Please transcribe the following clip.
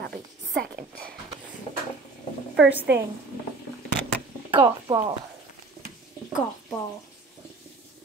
Second. First thing, golf ball. Golf ball.